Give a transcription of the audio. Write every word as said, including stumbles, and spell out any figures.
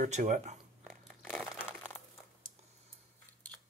To it.